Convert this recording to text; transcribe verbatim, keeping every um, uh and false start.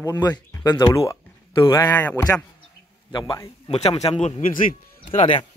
bốn mươi, gân dầu lụa từ hai mươi hai hoặc một trăm, dòng bãi một trăm phần trăm luôn, nguyên zin, rất là đẹp.